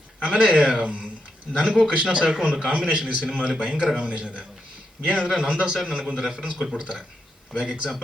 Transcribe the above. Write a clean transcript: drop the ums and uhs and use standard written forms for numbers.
ಆಮೇಲೆ ನನಗೂ ಕೃಷ್ಣ ಸರ್ಗೂ ಒಂದು ಕಾಂಬಿನೇಷನ್ ಈ ಸಿನಿಮಾಲಿ ಭಯಂಕರ ಕಾಂಬಿನೇಷನ್ ಇದೆ. ಏನಂದರೆ, ನಂದ ಸರ್ ನನಗೊಂದು ರೆಫರೆನ್ಸ್ ಕೊಟ್ಬಿಡ್ತಾರೆ. ಇವಾಗ ಎಕ್ಸಾಂಪಲ್.